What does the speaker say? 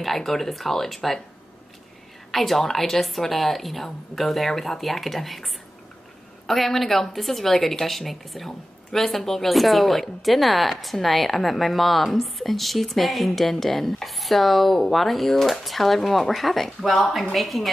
I go to this college, but I don't. I just sort of, you know, go there without the academics. Okay, I'm gonna go. This is really good. You guys should make this at home. Really simple, really easy. So dinner tonight, I'm at my mom's and she's making din din. So why don't you tell everyone what we're having? Well, I'm making